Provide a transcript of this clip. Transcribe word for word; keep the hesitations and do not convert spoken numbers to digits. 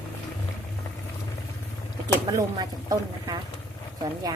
ไปเก็บมะรุมมาจากต้นนะคะ สวนยาง